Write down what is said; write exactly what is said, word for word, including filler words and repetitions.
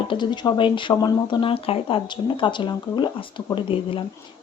যদি সবাই সমান মতো না খায়, তার জন্য কাঁচা লঙ্কাগুলো আস্ত করে দিয়ে দিলাম।